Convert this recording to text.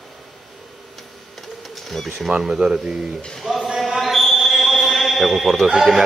Να επισημάνουμε τώρα ότι έχουν φορτωθεί και με